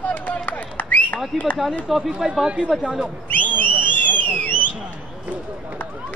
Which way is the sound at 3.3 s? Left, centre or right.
Left.